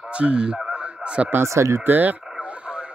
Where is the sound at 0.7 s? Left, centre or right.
Right.